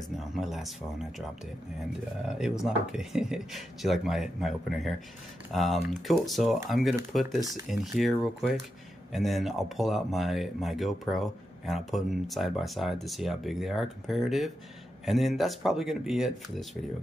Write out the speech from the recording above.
No, my last phone, I dropped it, and it was not okay. Do you like my opener here? Cool. So I'm gonna put this in here real quick, and then I'll pull out my GoPro and I'll put them side by side to see how big they are comparative. And then that's probably gonna be it for this video.